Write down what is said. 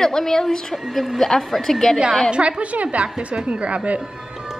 Let me at least give the effort to get it in. Try pushing it back there so I can grab it.